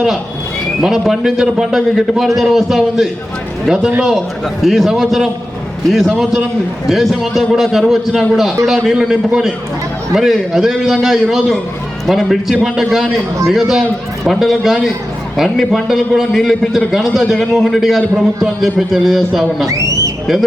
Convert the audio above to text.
మనం పండించిన పంటకు గిట్టుబాటు ధర వస్తూ ఉంది. గతంలో ఈ సంవత్సరం దేశమంతా కూడా కరువు వచ్చినా కూడా నీళ్లు నింపుకొని, మరి అదేవిధంగా ఈరోజు మన మిర్చి పంటకు కానీ మిగతా పంటలకు కానీ అన్ని పంటలకు కూడా నీళ్లు ఇప్పించిన ఘనత జగన్మోహన్ రెడ్డి గారి ప్రభుత్వం అని చెప్పి తెలియజేస్తా ఉన్నా.